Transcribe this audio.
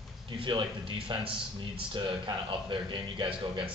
Do you feel like the defense needs to kind of up their game? You guys go against